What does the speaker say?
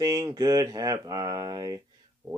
Good have I.